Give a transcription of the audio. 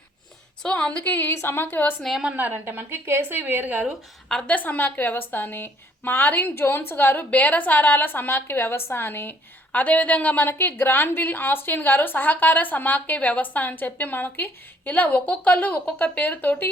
So అందుకే ఈ సమాఖ్య వ్యవస్థను ఏమన్నారంటే మనకి కేసీ వేర్ గారు అర్ధ సమాఖ్య వ్యవస్థ అని, మారిన్ జోన్స్ గారు బేరసారాల సమాఖ్య వ్యవస్థ అని, అదేవిధంగా మనకి గ్రాన్విల్ ఆస్టిన్ గారు సహకార సమాఖ్య వ్యవస్థ అని చెప్పి మనకి ఇలా ఒక్కొక్కళ్ళు ఒక్కొక్క పేరుతోటి.